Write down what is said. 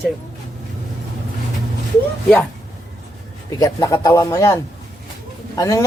Yan. Bigat na katawan mo yan. Ano?